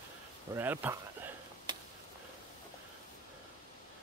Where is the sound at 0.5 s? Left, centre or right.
Centre.